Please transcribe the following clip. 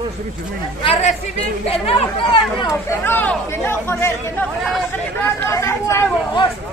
A recibir, que no, coño, que no. Que no, joder, que no, que no, no me muevo, hostia.